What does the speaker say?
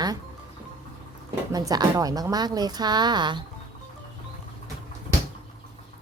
มันจะอร่อยมากๆเลยค่ะ